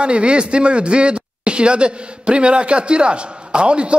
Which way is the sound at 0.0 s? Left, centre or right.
Right.